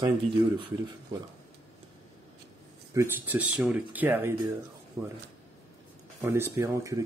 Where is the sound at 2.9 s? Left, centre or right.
Centre.